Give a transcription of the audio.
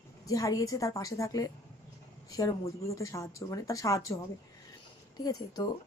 যে হারিয়েছে তার পাশে থাকলে সে আরও মজবুত হতে সাহায্য, মানে তার সাহায্য হবে, ঠিক আছে? তো।